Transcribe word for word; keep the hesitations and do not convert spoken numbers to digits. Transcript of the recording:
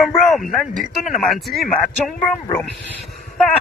Brom, nandito na naman si Machong Brom Brom.